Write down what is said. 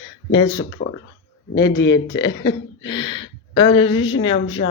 Ne sporu, ne diyeti. Öyle düşünüyorum şu an.